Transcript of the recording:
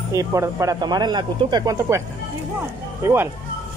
Y para tomar en la Cutuca, ¿cuánto cuesta? Igual. Igual.